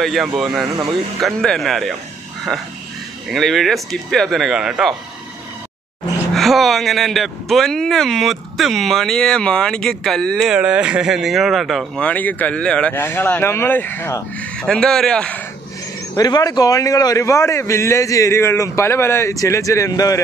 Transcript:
സംഭവിക്കാൻ പോകുന്നതെന്ന് നമുക്ക് കണ്ടു തന്നെ അറിയാം. നിങ്ങൾ ഈ വീഡിയോ സ്കിപ്പ് ചെയ്യാതെ തന്നെ കാണാം കേട്ടോ. ഓ, അങ്ങനെ എന്റെ പൊന്ന് മുത്ത് മണിയെ മാണിക്ക കല്ലുകളെ, നിങ്ങളോടാട്ടോ മാണിക്ക കല്ലുകളെ, നമ്മൾ എന്താ പറയുക, ഒരുപാട് കോളനികൾ, ഒരുപാട് വില്ലേജ് ഏരിയകളിലും പല പല ചില ചില എന്താ പറയുക.